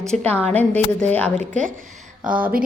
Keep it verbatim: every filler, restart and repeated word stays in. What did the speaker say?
ച്ചിട്ടാണ് എന്ത് ചെയ്തത്, അവർക്ക്.